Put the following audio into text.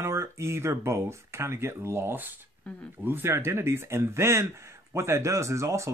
or either both kind of get lost, lose their identities. And then what that does is also